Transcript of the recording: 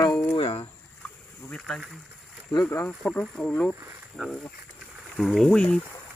អូយ៉ា វាទៅ លើកឡើងផុតអូលូត មួយ។